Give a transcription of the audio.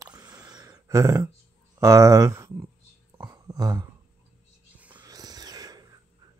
아, 아.